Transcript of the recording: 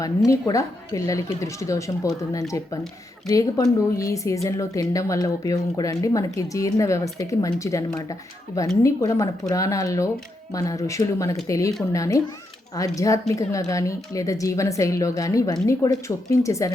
అన్నీ కూడా పిల్లలకి దృష్టి దోషం పోతుందని చెప్పాను. రేగిపండు ఈ సీజన్లో తినడం వల్ల ఉపయోగం కూడా అండి, మనకి జీర్ణ వ్యవస్థకి మంచిదనమాట. ఇవన్నీ కూడా మన పురాణాల్లో మన ఋషులు మనకు తెలియకుండానే ఆధ్యాత్మికంగా కానీ లేదా జీవనశైలిలో కానీ ఇవన్నీ కూడా చొప్పించేశారు.